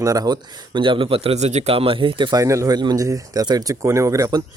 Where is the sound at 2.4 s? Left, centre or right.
Right.